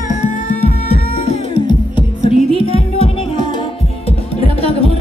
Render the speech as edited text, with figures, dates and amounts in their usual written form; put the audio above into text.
สวัสดีพี่ท่านด้วยนะคะ เริ่มต้นกับพวก